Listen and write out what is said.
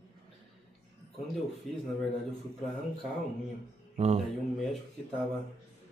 Quando eu fiz, na verdade, eu fui para arrancar a unha. Ah. Daí o médico que tava.